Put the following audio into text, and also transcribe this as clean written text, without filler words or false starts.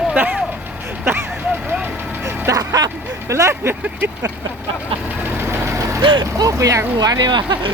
ตาม ตามไปเลย โอ้ กูอยากหัวเนี่ยวะ